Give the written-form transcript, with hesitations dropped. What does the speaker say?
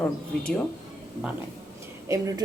Short video বানাই। এমনি।